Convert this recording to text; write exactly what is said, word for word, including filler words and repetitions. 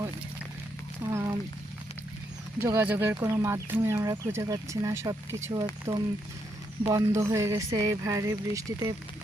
যোগাযোগের কোনো মাধ্যমে আমরা খুঁজে পাচ্ছি না। সব কিছু একদম বন্ধ হয়ে গেছে এই ভারী বৃষ্টিতে।